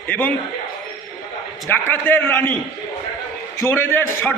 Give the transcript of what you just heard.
এবং ডাকাতের রানী, চোরেদের।